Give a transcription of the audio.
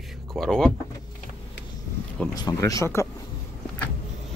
Kvarova, odnosno grešaka.